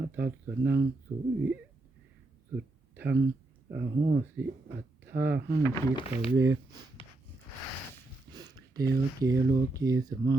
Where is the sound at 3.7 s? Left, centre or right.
Right.